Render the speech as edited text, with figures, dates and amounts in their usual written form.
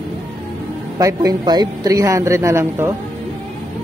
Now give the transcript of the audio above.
5.5, 300 na lang to.